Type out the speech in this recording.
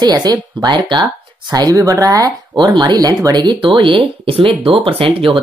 ऐसे वायर का साइज भी बढ़ रहा है और हमारी लेंथ बढ़ेगी, तो ये इसमें 2% जो।